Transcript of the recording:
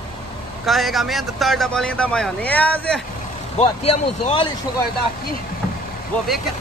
Carregamento tarde da bolinha da maionese. Botemos óleo, deixa eu guardar aqui. Vou ver que é.